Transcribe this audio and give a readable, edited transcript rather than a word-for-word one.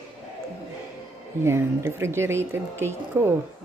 Yan, refrigerated cake ko.